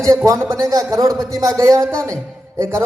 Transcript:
જે કોણ બનેગા કરોડપતિમાં ગયા હતા ને, એ.